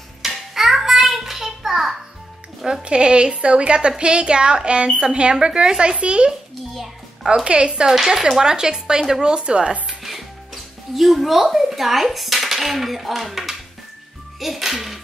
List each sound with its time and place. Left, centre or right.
0.2 s child singing: centre
2.6 s speech: right
7.4 s speech: right
7.9 s speech: centre
9.2 s speech: right
10.0 s speech: centre
14.4 s music: centre